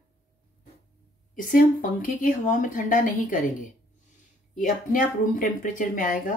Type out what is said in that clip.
इसे हम पंखे की हवा में ठंडा नहीं करेंगे, ये अपने आप रूम टेम्परेचर में आएगा।